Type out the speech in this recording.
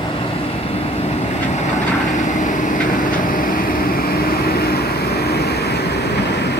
(no speech)